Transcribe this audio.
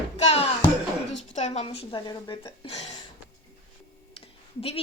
Ка! Буду спитаю маму, що далі робити. Дивіться.